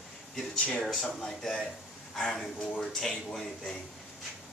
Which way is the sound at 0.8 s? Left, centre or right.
Centre.